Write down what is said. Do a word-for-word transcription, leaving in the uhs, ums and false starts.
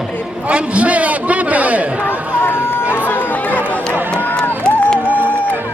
Andrzeja Dudę!